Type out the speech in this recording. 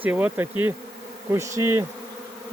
І от такі кущі.